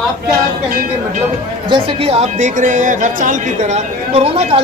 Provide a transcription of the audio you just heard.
आप क्या कहेंगे, मतलब जैसे कि आप देख रहे हैं हर साल की तरह कोरोना काल।